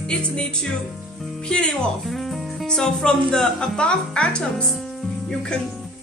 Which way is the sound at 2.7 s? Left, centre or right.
Centre.